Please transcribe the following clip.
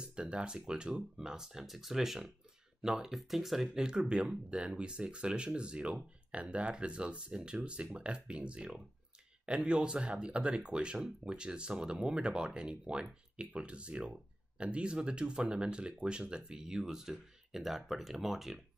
Then that's equal to mass times acceleration. Now, if things are in equilibrium, then we say acceleration is 0, and that results into sigma F being 0. And we also have the other equation, which is sum of the moment about any point equal to 0. And these were the two fundamental equations that we used in that particular module.